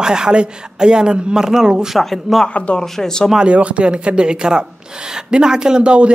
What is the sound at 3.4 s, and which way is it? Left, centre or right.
A man's voice, right.